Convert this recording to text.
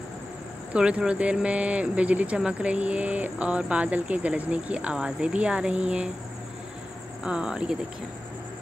थोड़ी थोड़ी देर में बिजली चमक रही है और बादल के गरजने की आवाज़ें भी आ रही हैं। और ये देखें।